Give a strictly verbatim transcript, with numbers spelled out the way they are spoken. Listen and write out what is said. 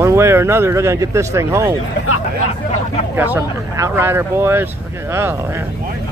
One way or another, they're gonna get this thing home. Got some Outrider boys. Oh, man.